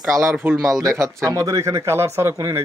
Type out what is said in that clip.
Colourful মাল দেখাচ্ছেন। আমাদের এখানে কালার ছাড়া কোনো নাই।